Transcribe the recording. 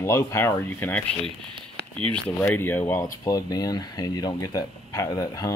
Low power, you can actually use the radio while it's plugged in, and you don't get that hum.